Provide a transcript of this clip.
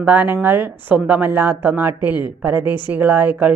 സന്താനങ്ങൾ സ്വന്തമല്ലാത്ത നാട്ടിൽ പരദേശികളായി.